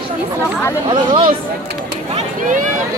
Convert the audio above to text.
Alle raus!